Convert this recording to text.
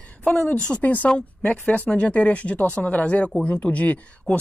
Falando de suspensão, MacPherson na dianteira, eixo de torção na traseira, conjunto de